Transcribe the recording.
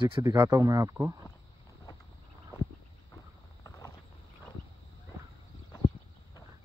से दिखाता हूँ मैं आपको।